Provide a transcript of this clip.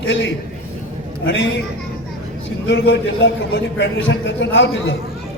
केली आणि सिंधुदुर्ग जिल्हा कबड्डी फेडरेशन त्याचं नाव दिलं.